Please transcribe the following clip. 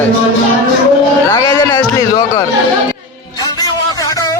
લાગે છે ને અસલી જોકર.